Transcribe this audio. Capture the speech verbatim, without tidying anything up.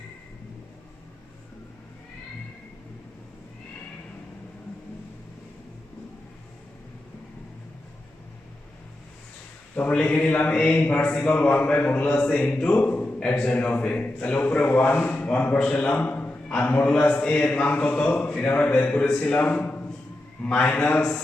তো আমরা লিখে নিলাম A inverse equal one by modulus A into adjoint of A। তাহলে উপরে ওয়ান ওয়ান বসালাম, আর মডুলাস এ এর মান কত, এটা আমরা বের করেছিলাম মাইনাস।